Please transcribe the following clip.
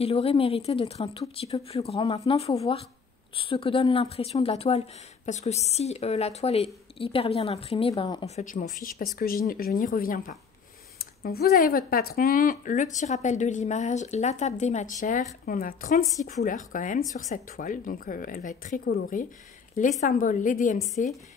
Il aurait mérité d'être un tout petit peu plus grand. Maintenant, il faut voir ce que donne l'impression de la toile. Parce que si la toile est hyper bien imprimée, ben, en fait, je m'en fiche parce que je n'y reviens pas. Donc, vous avez votre patron, le petit rappel de l'image, la table des matières. On a 36 couleurs quand même sur cette toile, donc elle va être très colorée. Les symboles, les DMC.